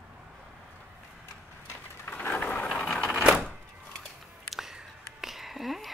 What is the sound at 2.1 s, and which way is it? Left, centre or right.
Vehicle, left.